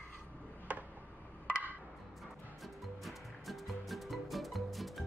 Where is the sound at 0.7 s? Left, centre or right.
Right.